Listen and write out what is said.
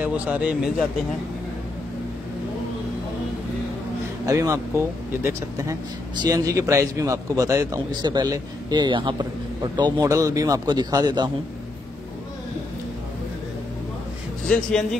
वो सारे मिल जाते हैं। अभी मैं आपको ये देख सकते हैं, CNG की प्राइस भी मैं आपको बता देता हूँ। इससे पहले ये यहाँ पर और टॉप मॉडल भी मैं आपको दिखा देता हूँ। सुशील, CNG।